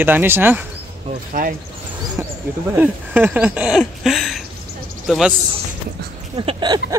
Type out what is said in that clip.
दानिश। हाँ। हाय यूट्यूबर। तो बस।